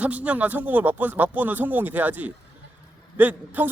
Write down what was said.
30년간 성공을 맛보는 성공이 돼야지. 내 평소.